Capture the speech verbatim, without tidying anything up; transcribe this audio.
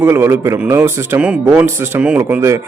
வலுப்பெறும். Nerve சிஸ்டமும் phone சிஸ்டமும் உங்களுக்கு வந்து.